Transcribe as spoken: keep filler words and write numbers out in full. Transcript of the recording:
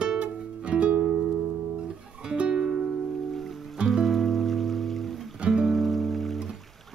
(no speech)